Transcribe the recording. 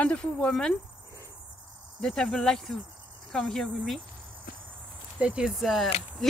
Wonderful woman that I would like to come here with me. That is.